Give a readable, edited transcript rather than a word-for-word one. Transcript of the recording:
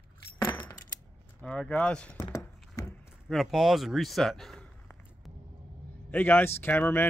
All right, guys, we're gonna pause and reset. Hey guys, cameraman